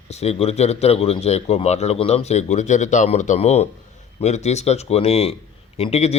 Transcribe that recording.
శ్రీ గురుచరిత్ర గురించి ఎక్కువ మాట్లాడుకుందాం. శ్రీ గురుచరితామృతము మీరు తీసుకొచ్చుకొని ఇంటికి.